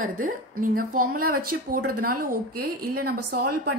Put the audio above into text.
வருது. நீங்கள் ஃபார்முலா வச்சு போடுறதுனால ஓகே, இல்லை நம்ம சால்வ் பண்ணி.